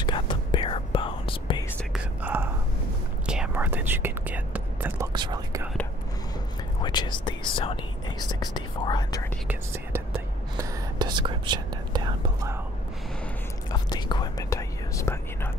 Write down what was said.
Got the bare bones basic camera that you can get that looks really good, which is the Sony a6400. You can see it in the description down below of the equipment I use, but you know,